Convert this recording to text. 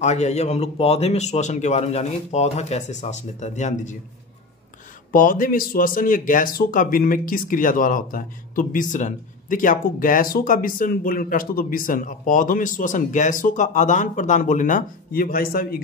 आगे आइए, अब हम लोग पौधे में श्वसन के बारे में जानेंगे, पौधा कैसे सांस लेता है। ध्यान दीजिए, पौधे में श्वसन या गैसों का विनिमय किस क्रिया द्वारा होता है? तो विसरण। देखिए आपको गैसों का विसरण बोले तो विसरण, और पौधों में श्वसन गैसों का आदान प्रदान बोले ना, ये भाई साहब।